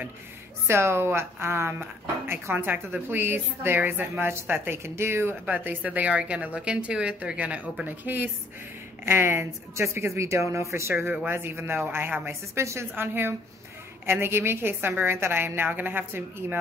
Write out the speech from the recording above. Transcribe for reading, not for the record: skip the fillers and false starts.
So I contacted the police. There isn't much that they can do, but they said they are going to look into it. They're going to open a case. And just because we don't know for sure who it was, even though I have my suspicions on who, and they gave me a case number that I am now going to have to email.